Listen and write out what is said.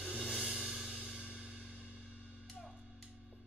(no speech)